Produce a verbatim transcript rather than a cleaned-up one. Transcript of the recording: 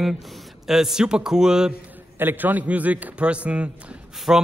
A super cool electronic music person from.